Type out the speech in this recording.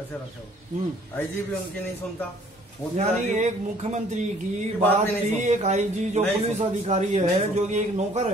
ऐसे रखे हो। आईजी भी उनकी नहीं सुनता। यानी एक मुख्यमंत्री की बात भी एक आईजी जो पुलिस अधिकारी है, जो कि एक नौकर।